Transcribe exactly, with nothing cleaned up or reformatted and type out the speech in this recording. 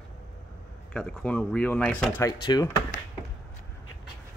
Got the corner real nice and tight too.